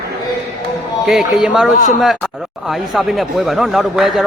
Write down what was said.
ကဲကရင်မတို့ချစ်မတ်အာကြီးစားပေးတဲ့ပွဲပါနော်။နောက်တစ်ပွဲကျ